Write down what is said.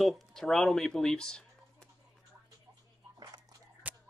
Toronto Maple Leafs.